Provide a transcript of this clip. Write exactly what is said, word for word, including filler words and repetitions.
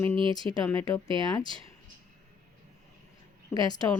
আমি নিয়েছি টমেটো, পেঁয়াজ। গ্যাসটা অন।